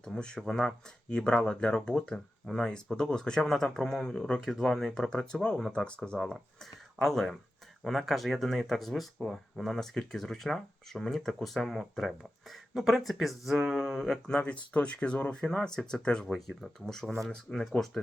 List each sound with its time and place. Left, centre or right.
0.0 s speech: centre
7.0 s speech: centre
14.4 s speech: left
16.2 s speech: centre
16.8 s speech: centre